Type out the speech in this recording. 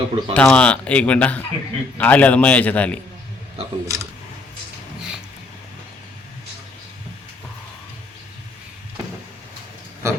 पुढे. थांबा एक मिनिट हा. आली आता, मग याच्यात आली. टाकून बघा. हा.